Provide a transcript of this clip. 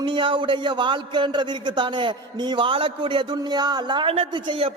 துன்யாவுடைய வாழ்க்கைன்றது இருக்குதானே, நீ வாழக்கூடிய துன்யா லானத்து செய்ய.